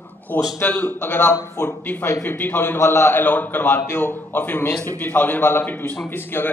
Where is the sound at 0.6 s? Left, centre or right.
Left.